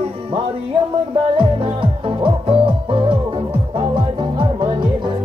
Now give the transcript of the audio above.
Мария Магдалена, о-о-о, талайдың арманы.